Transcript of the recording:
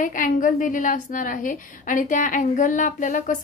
एक अँगल दिलेला असणार आहे आणि त्या अँगलला आपल्याला कसं